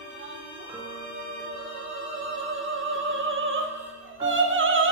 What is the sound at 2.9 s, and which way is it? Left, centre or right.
Opera, right.